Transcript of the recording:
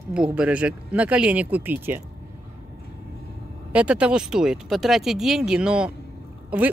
Бог береже, на колени купите. Это того стоит. Потратить деньги, но вы